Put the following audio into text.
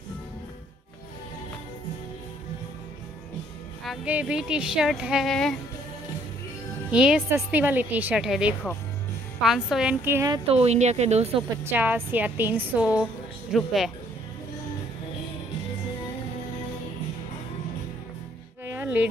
आगे भी T shirt है, ये सस्ती वाली टी शर्ट है, देखो 500 येन की है, तो इंडिया के 250 या 300 रुपये। गया।